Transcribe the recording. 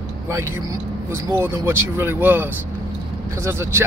Like you was more than what you really was. Because as a child,